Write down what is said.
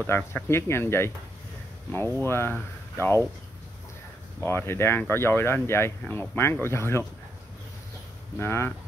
Tàn sắc nhất nha anh chị. Mẫu trộ. Bò thì đang cỏ voi đó anh chị, ăn một máng cỏ voi luôn. Đó.